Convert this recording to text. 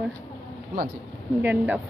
Gandalf.